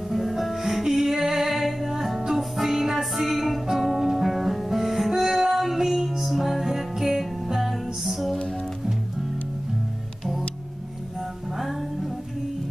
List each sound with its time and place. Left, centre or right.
0.1 s music: centre
11.1 s music: centre